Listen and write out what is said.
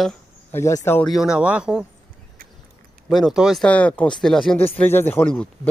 Allá está Orión abajo. Bueno, toda esta constelación de estrellas de Hollywood.